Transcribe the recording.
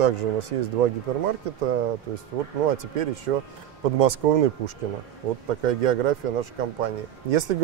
Также у нас есть два гипермаркета, то есть вот, ну а теперь еще подмосковный Пушкино. Вот такая география нашей компании. Если